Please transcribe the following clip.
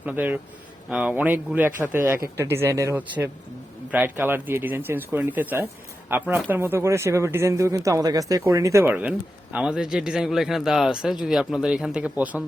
আপনাদের অনেকগুলো একসাথে এক একটা ডিজাইনের হচ্ছে ব্রাইট কালার দিয়ে ডিজাইন চেঞ্জ করে নিতে চায়, আপনারা আপনার মতো করে সেভাবে ডিজাইন দিয়েও কিন্তু আমাদের কাছ থেকে করে নিতে পারবেন। আমাদের যে ডিজাইনগুলো এখানে দেওয়া আছে, যদি আপনাদের এখান থেকে পছন্দ